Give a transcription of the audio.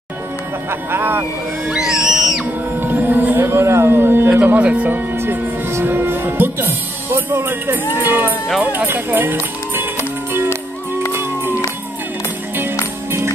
Je to mazec, co? Pojďte. Po dvou letech, ty vole. Jo, až takhle.